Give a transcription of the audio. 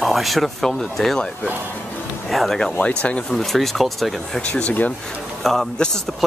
Oh, I should have filmed at daylight, but yeah, they got lights hanging from the trees. Colt's taking pictures again. This is the place.